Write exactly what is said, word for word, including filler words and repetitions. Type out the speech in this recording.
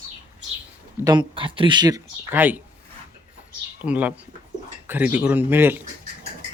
एकदम खात्रीशीर गाय तुम्हाला खरेदी करून मिळेल.